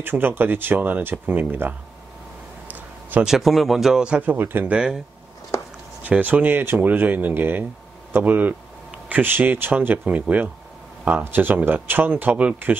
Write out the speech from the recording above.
충전까지 지원하는 제품입니다. 우선 제품을 먼저 살펴볼 텐데, 제 손 위에 지금 올려져 있는 게 WQC 1000 제품이고요. 아, 죄송합니다. 1000 WQC.